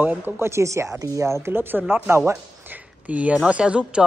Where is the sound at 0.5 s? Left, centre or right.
Right.